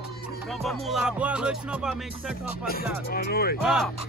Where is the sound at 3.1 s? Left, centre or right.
Left.